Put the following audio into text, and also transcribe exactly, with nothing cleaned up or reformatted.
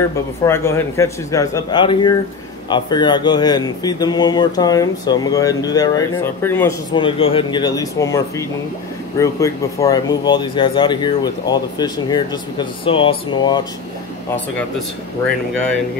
But before I go ahead and catch these guys up out of here, I figure I'll go ahead and feed them one more time. So I'm gonna go ahead and do that right now. So I pretty much just want to go ahead and get at least one more feeding real quick before I move all these guys out of here with all the fish in here, just because it's so awesome to watch. Also got this random guy in here.